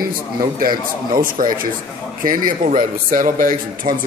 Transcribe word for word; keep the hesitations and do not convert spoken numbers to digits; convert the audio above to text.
No dents, no scratches. Candy apple red with saddlebags and tons of